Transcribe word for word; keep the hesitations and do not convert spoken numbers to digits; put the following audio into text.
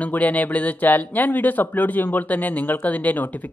കൂടി എനേബിൾ ചെയ്ത് വെച്ചാൽ ഞാൻ വീഡിയോസ് അപ്ലോഡ് ചെയ്യുമ്പോൾ തന്നെ നിങ്ങൾക്കതിന്റെ നോട്ടിഫിക്കേഷൻ.